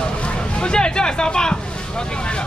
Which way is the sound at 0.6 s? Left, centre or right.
Left.